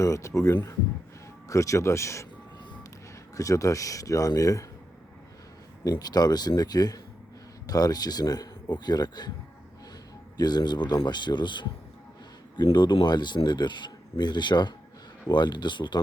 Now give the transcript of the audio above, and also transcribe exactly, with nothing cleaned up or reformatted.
Evet, bugün Kırçataş, Kırçataş Camii'nin kitabesindeki tarihçisini okuyarak gezimizi buradan başlıyoruz. Gündoğdu Mahallesi'ndedir. Mihrişah Valide Sultan.